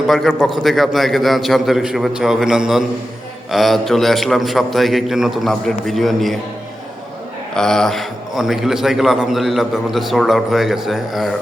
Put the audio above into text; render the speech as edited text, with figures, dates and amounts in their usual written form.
পার্কের পক্ষ থেকে আপনাকে জানাচ্ছি আন্তরিক শুভেচ্ছা, অভিনন্দন। চলে আসলাম সাপ্তাহিক একটি নতুন আপডেট ভিডিও নিয়ে। অনেকগুলো সাইকেল আলহামদুলিল্লাহ আমাদের সোল্ড আউট হয়ে গেছে। আর